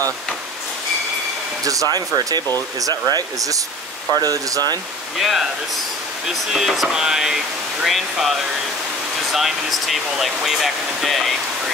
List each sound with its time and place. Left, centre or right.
1.6 s speech: right
6.2 s speech: centre